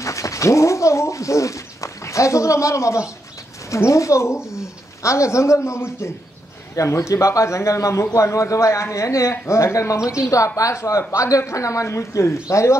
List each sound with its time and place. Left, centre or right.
0.0 s a man's voice: left